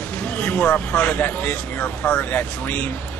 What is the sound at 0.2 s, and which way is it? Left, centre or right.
Speech, left.